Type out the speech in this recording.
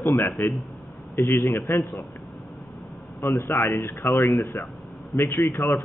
Method is using a pencil on the side and just coloring the cell. Make sure you color.